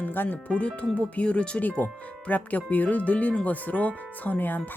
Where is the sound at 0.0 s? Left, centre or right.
Left.